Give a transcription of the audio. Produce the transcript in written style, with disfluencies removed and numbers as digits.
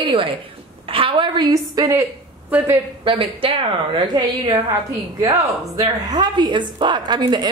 Anyway, however you spin it, flip it, rub it down, okay? You know how P goes. They're happy as fuck. I mean, the